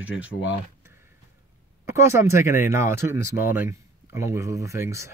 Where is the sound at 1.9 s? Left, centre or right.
Centre.